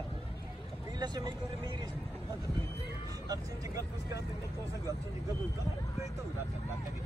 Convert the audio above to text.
Pila siya may Ramirez. Action juga kus ka ito ko sa action juga ko ka ito. Dapat.